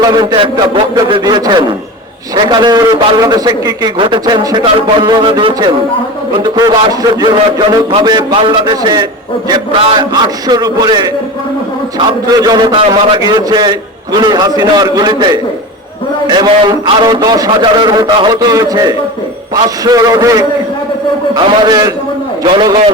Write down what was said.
পার্লামেন্টে একটা বক্তব্য দিয়েছেন, সেখানে উনি বাংলাদেশে কি কি ঘটেছেন সেটার বর্ণনা দিয়েছেন। কিন্তু খুব আশ্চর্যজনকভাবে বাংলাদেশে যে প্রায় 800-র উপরে ছাত্র জনতা মারা গিয়েছে খুনি হাসিনার গুলিতে এবং আরো 10,000-এর মতো আহত হয়েছে, 500-র অধিক আমাদের জনগণ।